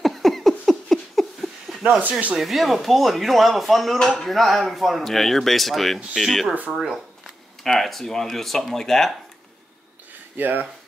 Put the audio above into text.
No, seriously, if you have a pool and you don't have a fun noodle, you're not having fun in a pool. Yeah, you're basically an idiot. Super for real. All right, so you want to do something like that? Yeah.